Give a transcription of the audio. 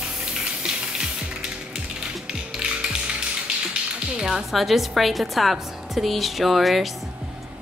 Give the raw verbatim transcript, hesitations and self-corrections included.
Okay, y'all, so I just sprayed the tops to these drawers.